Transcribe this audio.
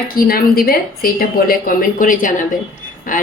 কি নাম দিবে সেইটা বলে কমেন্ট করে জানাবেন। আর।